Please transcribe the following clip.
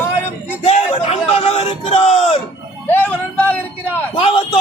தேவன் அன்பாக இருக்கிறார். தேவன் அன்பாக இருக்கிறார். பாவத்தோடு.